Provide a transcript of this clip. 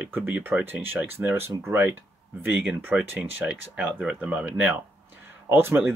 It could be your protein shakes, and there are some great vegan protein shakes out there at the moment. Now, ultimately,